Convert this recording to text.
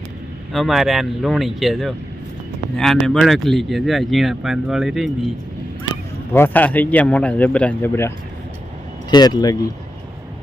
અમારે આને લૂણી કે જો, ને આને બળકલી કે જો, આ ઝીણા પાંદ વાળી રહી ને ઈ. ભોથા થઈ ગયા મોટા જબરા ને જબરા ઠેર લગી.